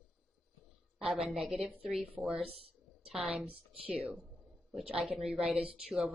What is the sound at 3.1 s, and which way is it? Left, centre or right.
A woman's voice, right.